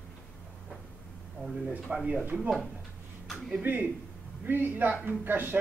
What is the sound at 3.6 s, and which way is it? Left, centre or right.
A man's voice, right.